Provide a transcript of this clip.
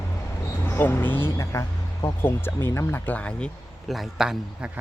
องค์นี้นะคะก็คงจะมีน้ำหนักหลายหลายตันนะคะ